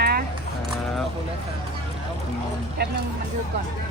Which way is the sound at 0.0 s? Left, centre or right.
Right.